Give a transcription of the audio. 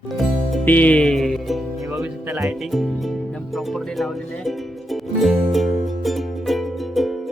ते हे बघू शकता, लाइटिंग एकदम प्रॉपरली लावलेली आहे.